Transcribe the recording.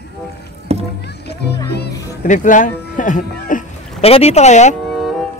Trip lang. Taga dito kayo?